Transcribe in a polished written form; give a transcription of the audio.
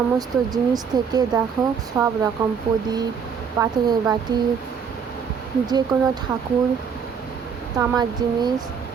সমস্ত জিনিস থেকে দেখো সব রকম প্রদীপ, পাথরের বাটি, যে কোনো ঠাকুর, তামার জিনিস।